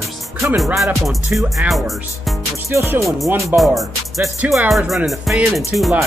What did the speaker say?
Coming right up on 2 hours. We're still showing 1 bar. That's 2 hours running the fan and 2 lights.